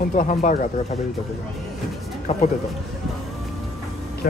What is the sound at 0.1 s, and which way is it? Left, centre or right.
Speech, left.